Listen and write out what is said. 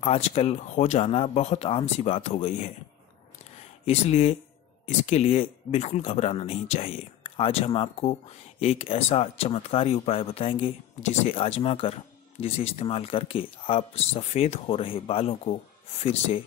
आजकल हो जाना बहुत आम सी बात हो गई है, इसलिए इसके लिए बिल्कुल घबराना नहीं चाहिए। आज हम आपको एक ऐसा चमत्कारी उपाय बताएंगे जिसे आजमा कर, जिसे इस्तेमाल करके आप सफ़ेद हो रहे बालों को फिर से।